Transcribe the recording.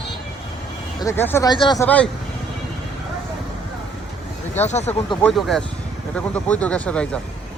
এটা গ্যাসের রাইজার আছে ভাই, এই গ্যাস আছে কিন্তু বৈধ গ্যাস, এটা কিন্তু বৈধ গ্যাসের রাইজার।